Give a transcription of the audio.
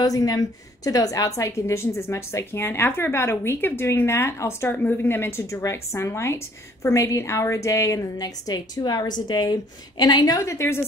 Exposing them to those outside conditions as much as I can. After about a week of doing that, I'll start moving them into direct sunlight for maybe an hour a day, and then the next day 2 hours a day. And I know that there's a